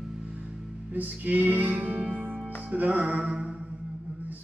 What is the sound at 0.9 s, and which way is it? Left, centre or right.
Music, right.